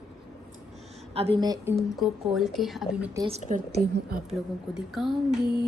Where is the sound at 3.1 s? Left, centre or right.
Centre.